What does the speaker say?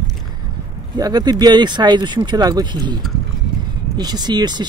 یہِ اگر تُہۍ بیلِک سایز وٕچھِو، یِم چھِ لگ بگ ہِہی۔ یہِ چھِ سیٖڈ۔